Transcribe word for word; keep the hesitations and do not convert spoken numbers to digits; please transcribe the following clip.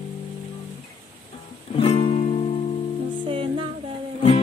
No sé nada de la